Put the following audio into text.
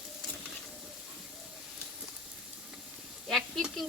এক পিঠ কিন্তু।